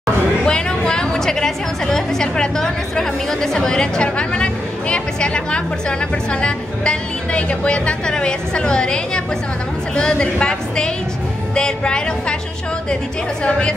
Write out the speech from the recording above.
Bueno, Juan, muchas gracias. Un saludo especial para todos nuestros amigos de Salvadorian Charm Almanac, en especial a Juan por ser una persona tan linda y que apoya tanto a la belleza salvadoreña. Pues te mandamos un saludo desde el backstage del Bridal Fashion Show de DJ José Domínguez.